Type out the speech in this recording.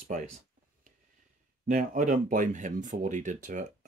Space. Now, I don't blame him for what he did to it.